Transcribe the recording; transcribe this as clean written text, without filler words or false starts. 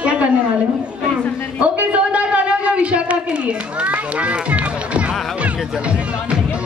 क्या करने वाले हो? ओके, जोरदार तालियां हो जाए विशाखा के लिए। हाँ, ओके, जल्दी।